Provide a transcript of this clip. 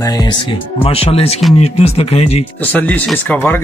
है इसकी माशाल्लाह, इसकी नीटनेस दिखाएं जी, तसल्ली से इसका वर्क।